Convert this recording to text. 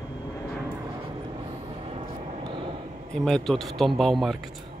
І ми тут в Том Баумаркет.